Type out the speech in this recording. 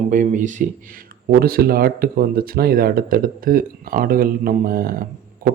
ரொம்பவும் ஈஸி. ஒரு சில ஆட்டுக்கு வந்துச்சுன்னா இதை அடுத்தடுத்து ஆடுகள் நம்ம.